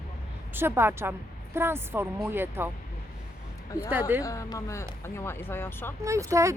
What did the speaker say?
Przebaczam, transformuję to. A I wtedy? Mamy anioła Izajasza. No i wtedy.